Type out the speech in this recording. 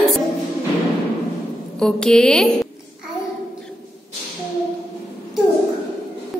Okay. I took.